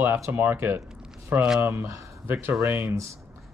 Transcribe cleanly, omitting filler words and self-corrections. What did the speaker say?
Aftermarket from Victor Reinz.